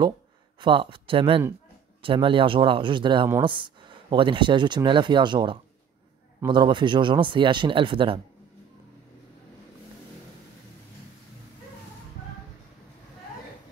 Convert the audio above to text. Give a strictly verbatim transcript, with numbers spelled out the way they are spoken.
فالثمن ثمن الياجوره جوج دراهم ونص، وغادي نحتاجو ثمانية آلاف ياجوره مضروبة في جوج ونص هي عشرين ألف درهم.